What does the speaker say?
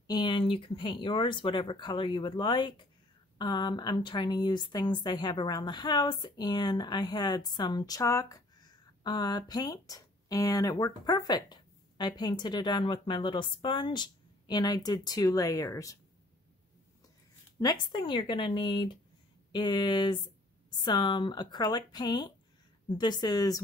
And you can paint yours whatever color you would like. I'm trying to use things they have around the house, and I had some chalk paint, and it worked perfect. I painted it on with my little sponge, and I did two layers. Next thing you're going to need is some acrylic paint. This is